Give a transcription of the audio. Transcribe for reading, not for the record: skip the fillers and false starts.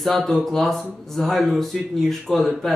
10 класу загальноосвітньої школи.